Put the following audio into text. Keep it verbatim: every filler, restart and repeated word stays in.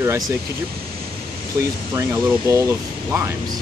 I say, could you please bring a little bowl of limes?